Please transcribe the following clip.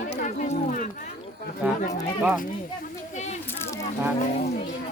ครับก็ ครับ